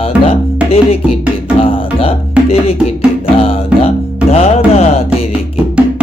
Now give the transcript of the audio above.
ধা তেরে কেটে ধা ধা তেরে কেটে ধা ধা ধা ধা তেরে কেটে।